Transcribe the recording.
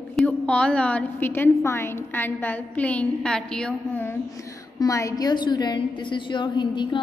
You all are fit and fine and well playing at your home. My dear student, this is your Hindi class.